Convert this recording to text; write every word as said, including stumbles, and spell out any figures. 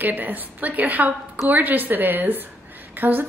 Goodness, look at how gorgeous it is. Comes with